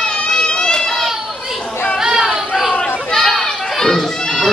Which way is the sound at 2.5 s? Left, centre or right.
Centre.